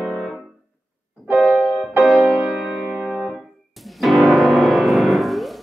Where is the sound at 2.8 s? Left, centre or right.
Centre.